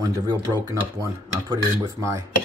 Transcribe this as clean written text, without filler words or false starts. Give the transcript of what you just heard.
The real broken up one. I put it in with my